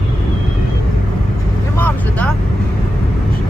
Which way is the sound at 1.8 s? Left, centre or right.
Centre.